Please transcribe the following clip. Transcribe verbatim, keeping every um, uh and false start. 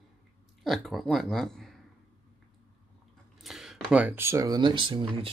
I quite like that. Right, so the next thing we need to